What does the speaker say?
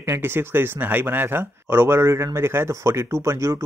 896 का इसने हाई बनाया था और ओवरऑल रिटर्न में दिखाया तो 42.02।